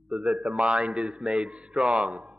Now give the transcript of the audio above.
So that the mind is made strong.